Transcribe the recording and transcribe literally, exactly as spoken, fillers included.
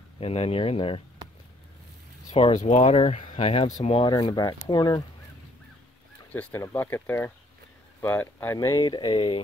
And then you're in there. As far as water, I have some water in the back corner, just in a bucket there. But I made a